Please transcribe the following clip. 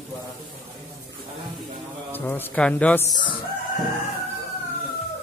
Jos gandos.